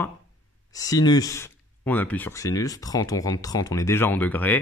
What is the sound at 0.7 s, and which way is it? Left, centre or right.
Speech, centre.